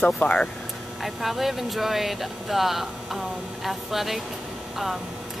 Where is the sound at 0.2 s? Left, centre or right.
Centre.